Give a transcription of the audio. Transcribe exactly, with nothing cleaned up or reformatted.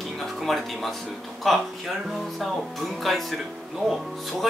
菌が含まれていますとか、ヒアルロン酸を分解するのを阻害